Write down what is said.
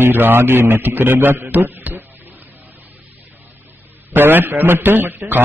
රාගය නැති කරගත්තොත් පැවැත්මට.